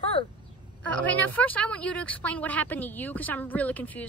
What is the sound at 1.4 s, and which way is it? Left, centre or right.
Speech, centre.